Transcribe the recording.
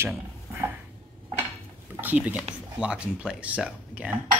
But keeping it locked in place. So again,